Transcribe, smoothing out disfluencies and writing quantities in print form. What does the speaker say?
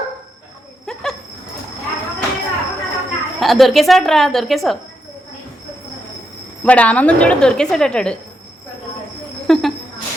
దొరికేసాడ్రా, దొరికేసావు. వాడు ఆనందం చూడు, దొరికేసాడటాడు.